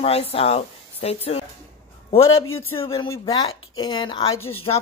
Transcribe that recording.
Rice out. Stay tuned. What up, YouTube? And we back, and I just dropped.